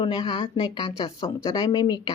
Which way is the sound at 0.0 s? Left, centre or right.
Left.